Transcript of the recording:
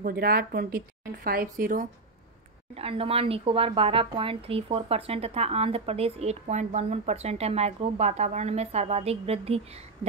गुजरात 23.50, अंडमान निकोबार 12.34% तथा आंध्र प्रदेश 8.11% है। मैंग्रोव वातावरण में सर्वाधिक वृद्धि।